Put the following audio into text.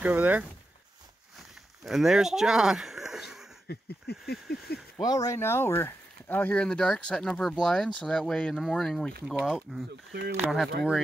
Over there. And there's John. Well, right now we're out here in the dark setting up our blind so that way in the morning we can go out and don't have to worry.